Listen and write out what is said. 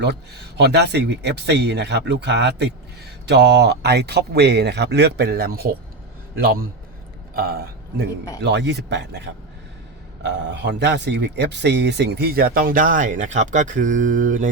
รถ Honda Civic FC นะครับ ลูกค้าติดจอ iTopWay นะครับ เลือกเป็นแรม6 ROM 128 นะครับHonda Civic FC สิ่งที่จะต้องได้นะครับ ก็คือใน